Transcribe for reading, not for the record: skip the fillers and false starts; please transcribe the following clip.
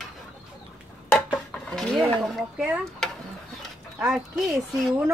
Miren cómo queda. Aquí, si uno